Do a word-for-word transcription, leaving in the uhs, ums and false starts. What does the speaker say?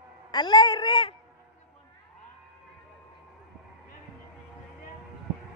ಅಲ್ಲೇ ಇರ್ರಿ.